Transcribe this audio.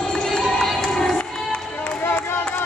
Go, go, go, go!